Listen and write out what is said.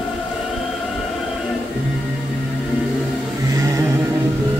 (no speech)